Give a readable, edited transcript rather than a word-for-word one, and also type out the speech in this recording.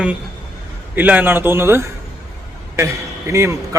ഇല്ല എന്നാണ് തോന്നുന്നത്. ഇനിയും.